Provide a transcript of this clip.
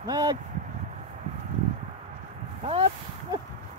Max! Up!